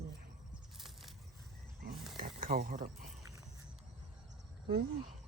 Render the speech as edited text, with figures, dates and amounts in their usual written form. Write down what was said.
กัดเข้าเขาดอก เฮ้ย